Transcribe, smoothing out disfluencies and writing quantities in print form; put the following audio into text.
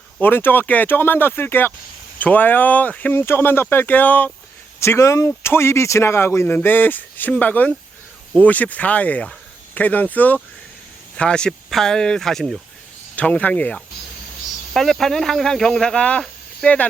오른쪽 어깨 조금만 더 쓸게요. 좋아요. 힘 조금만 더 뺄게요. 지금 초입이 지나가고 있는데 심박은 54예요. Cadence 48, 46 정상이에요. 빨래판은 항상 경사가 세다.